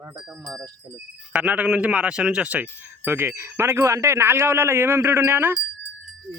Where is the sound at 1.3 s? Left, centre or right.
Right.